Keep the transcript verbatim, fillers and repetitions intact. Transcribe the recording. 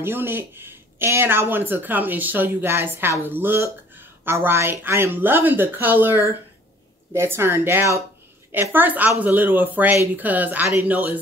Unit, and I wanted to come and show you guys how it looked. All right, I am loving the color that turned out. At first, I was a little afraid because I didn't know